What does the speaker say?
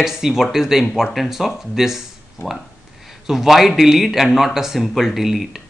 Let's see what is the importance of this one. So why delete and not a simple delete?